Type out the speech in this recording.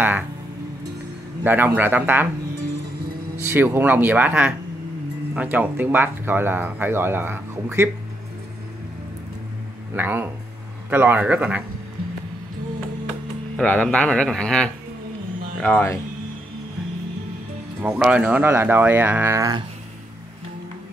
Là Denon R88 siêu khủng long về bass ha. Nó cho một tiếng bass gọi là phải gọi là khủng khiếp, nặng, cái loa này rất là nặng, cái R88 này rất là nặng ha. Rồi một đôi nữa đó là đôi.